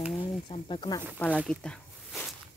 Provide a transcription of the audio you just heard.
Jangan sampai kena kepala kita.